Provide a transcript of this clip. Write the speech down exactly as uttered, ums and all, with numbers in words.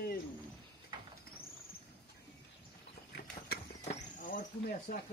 A hora de começar a